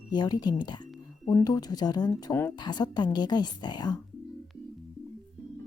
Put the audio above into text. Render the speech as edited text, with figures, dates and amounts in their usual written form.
예열이 됩니다. 온도 조절은 총 5단계가 있어요.